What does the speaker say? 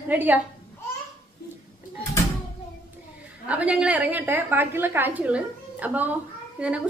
റെഡിയാ? അപ്പൊ ഞങ്ങൾ ഇറങ്ങട്ടെ, ബാക്കിയുള്ള കാഴ്ചകള്. അപ്പോ ഇതിനെ.